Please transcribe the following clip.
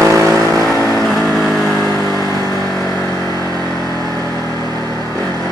(no speech)